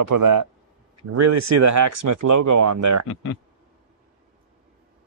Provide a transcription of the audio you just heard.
Up with that. You can really see the Hacksmith logo on there.